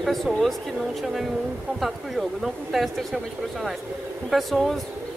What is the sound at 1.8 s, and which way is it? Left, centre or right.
Speech, centre.